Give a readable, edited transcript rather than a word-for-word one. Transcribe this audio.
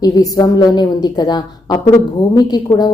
ఈ విశ్వంలోనే ఉంది కదా. అప్పుడు భూమికి కూడా.